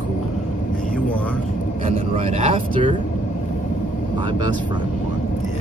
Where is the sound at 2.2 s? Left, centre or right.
Centre.